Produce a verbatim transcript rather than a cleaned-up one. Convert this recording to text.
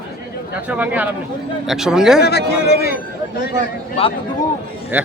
একশো ভাঙে আরাম নেই। একশো ভাঙে।